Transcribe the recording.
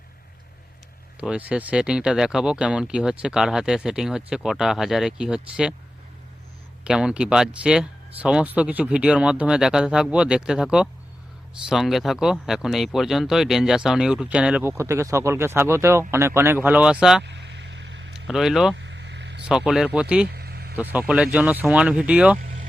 তো সে সেটিংটা দেখাবো কেমন কি হচ্ছে, কার হাতে সেটিং হচ্ছে, কটা হাজারে কি হচ্ছে, কেমন কি বাজছে, সমস্ত কিছু ভিডিওর মাধ্যমে দেখাতে থাকবো। দেখতে থাকো, সঙ্গে থাকো। এখন এই পর্যন্তই। ডেঞ্জার সাউন্ড ইউটিউব চ্যানেলের পক্ষ থেকে সকলকে স্বাগত, অনেক অনেক ভালোবাসা রইল সকলের প্রতি। তো সকলের জন্য সমান ভিডিও।